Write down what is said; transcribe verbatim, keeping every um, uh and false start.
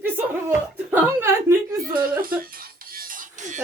Bir soru bu. Tam benlik bir soru.